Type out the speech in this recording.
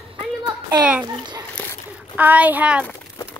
And I have.